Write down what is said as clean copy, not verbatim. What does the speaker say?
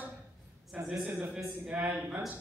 Since this is the first AI event,